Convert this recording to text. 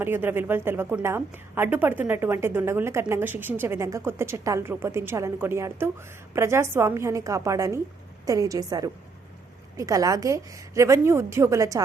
మరియు విలువలు తెలవకుండా అడ్డుపడుతున్నటువంటి దుండగులను కఠినంగా శిక్షించే విధంగా కొత్త చట్టాలను రూపొందించాలని కొనియాడుతూ ప్రజాస్వామ్యాన్ని కాపాడని తెలియజేశారు. ఇక అలాగే రెవెన్యూ ఉద్యోగుల